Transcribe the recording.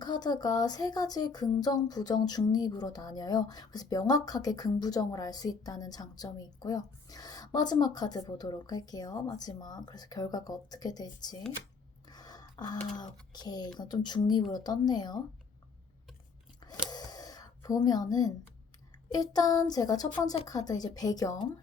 카드가 세 가지 긍정, 부정, 중립으로 나뉘어요. 그래서 명확하게 긍부정을 알 수 있다는 장점이 있고요. 마지막 카드 보도록 할게요. 마지막. 그래서 결과가 어떻게 될지. 아, 오케이. 이건 좀 중립으로 떴네요. 보면은 일단 제가 첫 번째 카드 이제 배경.